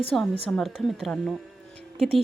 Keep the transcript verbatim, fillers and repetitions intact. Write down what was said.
स्वामी समर्थ मित्रांनो, किती.